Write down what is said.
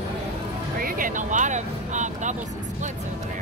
Are you getting a lot of doubles and splits over there?